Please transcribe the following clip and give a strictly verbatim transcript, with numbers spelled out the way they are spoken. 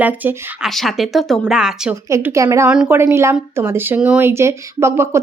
লাগছে। আর সাথে তো তোমরা আছো। একটু ক্যামেরা অন করে নিলাম, তোমাদের সঙ্গেও এই যে বকবক।